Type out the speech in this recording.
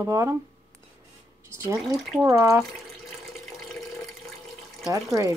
The bottom. Just gently pour off that gravy.